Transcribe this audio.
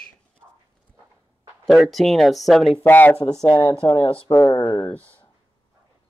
13 of 75 for the San Antonio Spurs.